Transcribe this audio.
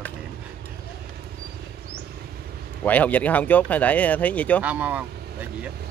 Quậy hột vịt không chú hay để thí gì chú? Không không không, để gì á.